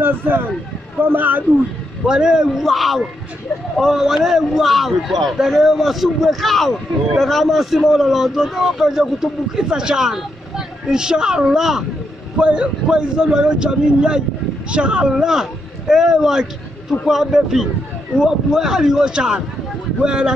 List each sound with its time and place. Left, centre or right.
0.0 s speech: right
2.0 s a man's voice: centre